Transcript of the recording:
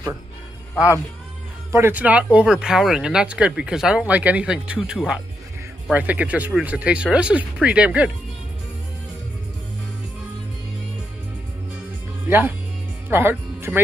But it's not overpowering, and that's good because I don't like anything too, too hot, where I think it just ruins the taste. So this is pretty damn good. Yeah. Tomato.